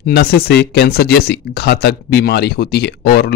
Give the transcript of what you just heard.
नशे से कैंसर जैसी घातक बीमारी होती है और।